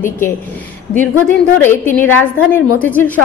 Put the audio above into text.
দিকে। দীর্ঘদিন ধরেই তিনি রাজধানীর মতিঝিল।